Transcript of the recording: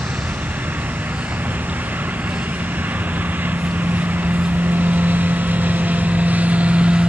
(no speech)